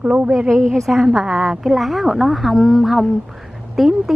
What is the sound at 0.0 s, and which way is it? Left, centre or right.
Speech, right.